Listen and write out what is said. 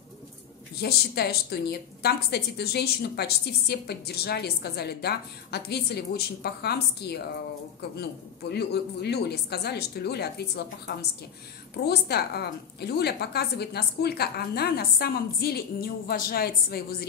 Я считаю, что нет. Там, кстати, эту женщину почти все поддержали, сказали, да, ответили вы очень по-хамски, ну, Лёле сказали, что Лёля ответила по-хамски. Просто Лёля показывает, насколько она на самом деле не уважает своего зрителя.